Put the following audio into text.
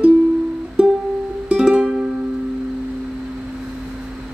(no speech)